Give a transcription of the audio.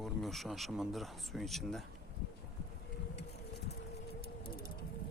Vurmuyor şu an şamandıra suyun içinde.